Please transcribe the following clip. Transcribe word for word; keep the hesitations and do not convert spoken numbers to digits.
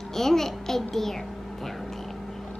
And a deer down there.